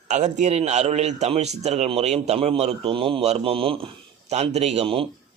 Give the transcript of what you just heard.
அகத்தியரின் அருளில் தமிழ் சித்தர்கள் முறையும் தமிழ் மருத்துவமும் வர்மமும் தாந்திரிகமும்.